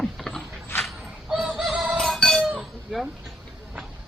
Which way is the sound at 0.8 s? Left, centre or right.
Centre.